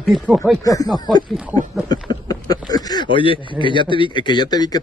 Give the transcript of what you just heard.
Ni tú, yo no, Oye, que ya te vi que.